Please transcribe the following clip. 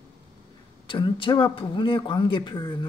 전체와 부분의 관계 표현을.